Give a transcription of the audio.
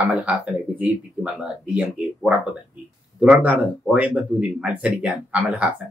കമൽഹാസനെ വിജയിപ്പിക്കുമെന്ന് DMK ഉറപ്പു നൽകി. തുടർന്നാണ് കോയമ്പത്തൂരിൽ മത്സരിക്കാൻ കമൽഹാസൻ